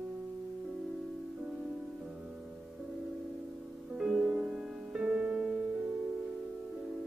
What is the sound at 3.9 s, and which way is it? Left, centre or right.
Music, centre.